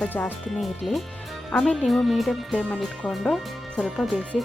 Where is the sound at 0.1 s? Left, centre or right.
Left.